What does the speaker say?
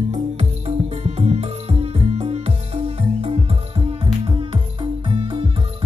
(no speech)